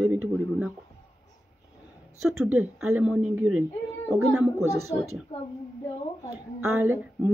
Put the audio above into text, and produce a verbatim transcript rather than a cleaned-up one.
Ebintu buli lunaku. So today, early morning urine ogenda mukozesa otya? Early.